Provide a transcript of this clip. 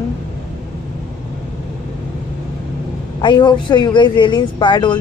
I hope so you guys really inspired all.